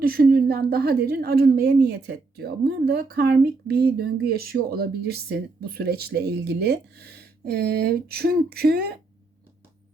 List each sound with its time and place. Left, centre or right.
0.0 s speech: right